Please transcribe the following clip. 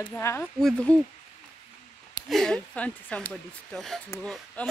With who? I'll find somebody to talk to.